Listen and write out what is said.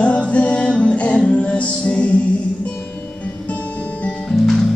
Love them endlessly.